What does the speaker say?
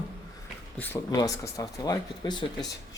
Будь ласка, ставте лайк, підписуйтесь.